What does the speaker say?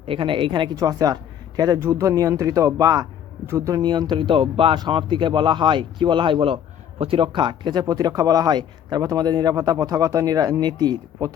এইখানে কিছু আছে আর, ঠিক আছে। যুদ্ধ নিয়ন্ত্রিত বা সমাপ্তিকে বলা হয়, কি বলা হয় বলো? প্রতিরক্ষা, ঠিক আছে, প্রতিরক্ষা বলা হয়। তারপর তোমাদের নিরাপত্তা প্রথাগত নীতি।